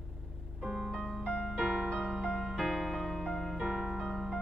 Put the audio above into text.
(no speech)